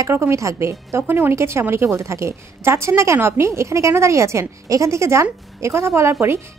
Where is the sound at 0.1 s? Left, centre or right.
Right.